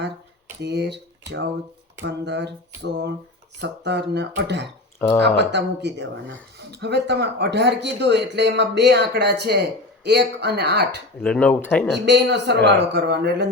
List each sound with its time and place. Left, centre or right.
0.6 s speech: right
4.9 s speech: centre
5.4 s speech: right
11.2 s speech: centre
11.9 s speech: right